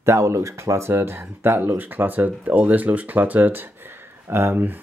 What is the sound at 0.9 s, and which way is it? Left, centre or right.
Speech, right.